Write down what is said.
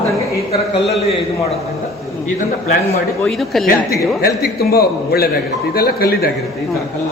ಈ ತರ ಕಲ್ಲಲ್ಲಿ ಇದು ಮಾಡೋದ್ರಿಂದ ಇದನ್ನ ಪ್ಲಾನ್ ಮಾಡಿ. ಓ, ಇದು ಕಲ್ಲ? ಹೆಲ್ತಿಗೆ ತುಂಬಾ ಒಳ್ಳೇದಾಗಿರುತ್ತೆ. ಇದೆಲ್ಲ ಕಲ್ಲಿದಾಗಿರುತ್ತೆ ಈ ತರ ಕಲ್ಲು.